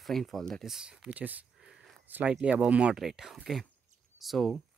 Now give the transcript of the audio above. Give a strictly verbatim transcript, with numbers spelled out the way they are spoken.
Rainfall, that is, which is slightly above moderate. Okay, so.